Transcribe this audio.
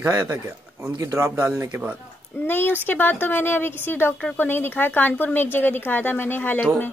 दिखाया था क्या उनकी ड्रॉप डालने के बाद? नहीं, उसके बाद तो मैंने अभी किसी डॉक्टर को नहीं दिखाया। कानपुर में एक जगह दिखाया था मैंने, हाईलाइट में।